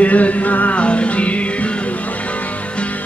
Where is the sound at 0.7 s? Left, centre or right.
Left.